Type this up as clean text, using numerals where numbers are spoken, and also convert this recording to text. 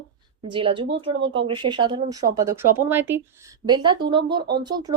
জেলা যুব তৃণমূল কংগ্রেসের সাধারণ সম্পাদক স্বপন মাইতি, বেলদা 2 নম্বর অঞ্চল।